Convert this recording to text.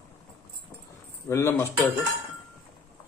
Vanilla mustard.